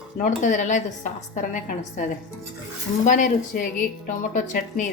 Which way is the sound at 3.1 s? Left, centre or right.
Left.